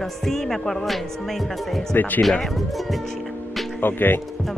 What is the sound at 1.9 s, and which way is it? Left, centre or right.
Speech, left.